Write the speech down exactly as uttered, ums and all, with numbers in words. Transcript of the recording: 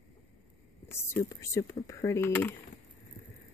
Super, super pretty.